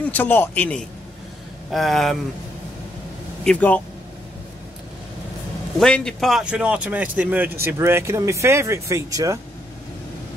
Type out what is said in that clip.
A lot in it. You've got lane departure and automated emergency braking, and my favourite feature,